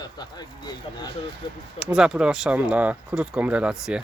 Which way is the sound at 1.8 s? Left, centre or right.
Centre.